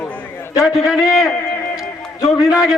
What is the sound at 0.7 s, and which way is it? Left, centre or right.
Speech, centre.